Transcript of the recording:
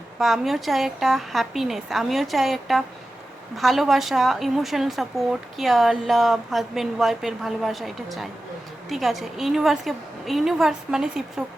বা আমিও চাই একটা হ্যাপিনেস, আমিও চাই একটা ভালোবাসা, emotional support, care, love, husband ওয়াইফের ভালোবাসা, এটা চাই, ঠিক আছে? ইউনিভার্স মানে শিবশক্তি।